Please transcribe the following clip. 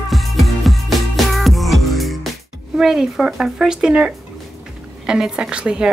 Ready for our first dinner. And it's actually here.